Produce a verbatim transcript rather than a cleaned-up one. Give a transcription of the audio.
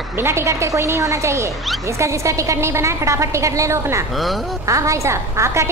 बिना टिकट के कोई नहीं होना चाहिए। जिसका जिसका टिकट नहीं बना है फटाफट टिकट ले लो अपना। हाँ भाई साहब, आपका।